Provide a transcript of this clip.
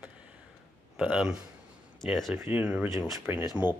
But yeah, so if you do an original spring, there's more